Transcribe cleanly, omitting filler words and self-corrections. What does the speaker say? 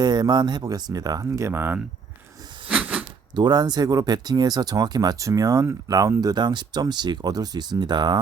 개만 해보겠습니다. 한 개만. 노란색으로 배팅해서 정확히 맞추면 라운드당 10점씩 얻을 수 있습니다.